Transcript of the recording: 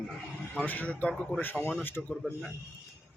না, মানুষের সাথে তর্ক করে সময় নষ্ট করবেন না।